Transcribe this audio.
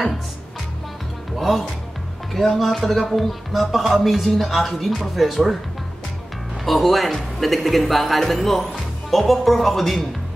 Wow! Kaya nga talaga pong napaka-amazing ng Akidin, Professor. O Juan, nadagdagan ba ang kaalaman mo? Opo, Prof, ako din.